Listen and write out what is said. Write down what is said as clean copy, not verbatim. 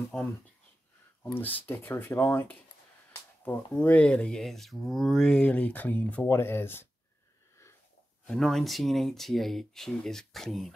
On the sticker, if you like. But really, it's really clean for what it is. For 1988, she is clean.